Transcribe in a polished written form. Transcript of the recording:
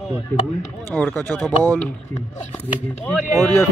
Over का चौथा ball और ये।